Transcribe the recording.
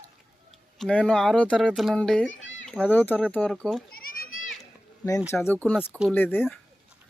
నేను 6వ తరగతి నుండి 10వ తరగతి వరకు నేను చదువుకున్న స్కూల్ ఇది.